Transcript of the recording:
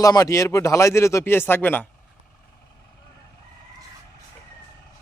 মাটি, এরপর ঢালাই দিলে তো পেঁয়াজ থাকবে না।